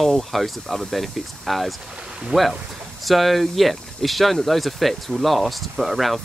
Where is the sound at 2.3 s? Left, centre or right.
Right.